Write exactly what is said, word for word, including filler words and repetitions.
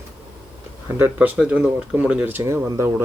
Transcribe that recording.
Hundred percentage வந்து work முடிஞ்சிருச்சுங்க. வந்தால்.